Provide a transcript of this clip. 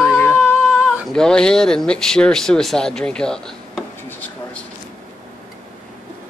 Go ahead and mix your suicide drink up. Jesus Christ.